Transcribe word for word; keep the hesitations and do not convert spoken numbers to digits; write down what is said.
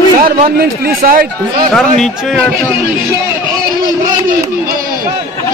Sir, one minute please side. Sir नीचे।